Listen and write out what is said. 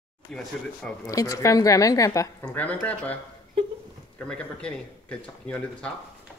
You want to see what it, oh, you want to put it up It's from Grandma and Grandpa. From Grandma and Grandpa. Grandma and Grandpa Kenny. Okay, can you undo the top?